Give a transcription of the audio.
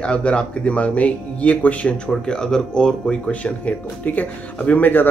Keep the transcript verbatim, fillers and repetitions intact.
अगर आपके दिमाग में ये क्वेश्चन छोड़ के अगर और कोई क्वेश्चन है तो ठीक है। अभी मैं ज़्यादा।